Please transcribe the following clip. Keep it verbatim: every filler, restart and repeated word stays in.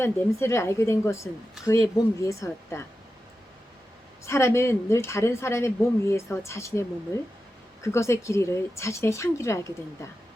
냄새를 알게 된 것은 그의 몸 위에서였다. 사람은 늘 다른 사람의 몸 위에서 자신의 몸을, 그것의 길이를, 자신의 향기를 알게 된다.